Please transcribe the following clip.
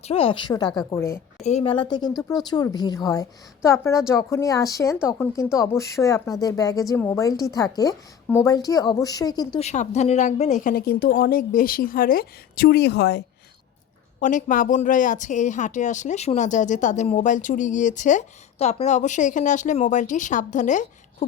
100 টাকা করে। এই মেলাতে কিন্তু প্রচুর ভিড় হয়। তো আপনারা যখনই আসেন তখন কিন্তু অবশ্যই আপনাদের ব্যাগে যে মোবাইলটি থাকে, মোবাইলটি অবশ্যই কিন্তু সাবধানে রাখবেন। এখানে কিন্তু অনেক বেশি হারে চুরি হয়। অনেক মা বোনরাই আছে এই হাটে আসলে শোনা যায় যে তাদের মোবাইল চুরি গিয়েছে। তো আপনারা অবশ্যই এখানে আসলে মোবাইলটি সাবধানে খুব।